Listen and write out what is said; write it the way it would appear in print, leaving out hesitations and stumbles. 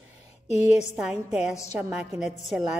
E está em teste a máquina de selar.